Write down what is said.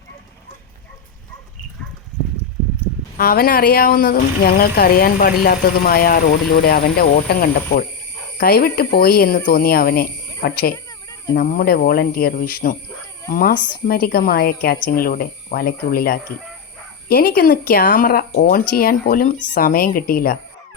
അവനറിയാവുന്നതും ഞങ്ങൾക്കറിയാൻ പാടില്ലാത്തതുമായ ആ റോഡിലൂടെ അവന്റെ ഓട്ടം കണ്ടപ്പോൾ കൈവിട്ട് പോയി എന്ന് തോന്നിയ അവനെ പക്ഷേ നമ്മുടെ വോളണ്ടിയർ വിഷ്ണു മാസ്മരികമായ ക്യാച്ചിങ്ങിലൂടെ വലയ്ക്കുള്ളിലാക്കി. എനിക്കൊന്ന് ക്യാമറ ഓൺ ചെയ്യാൻ പോലും സമയം കിട്ടിയില്ല.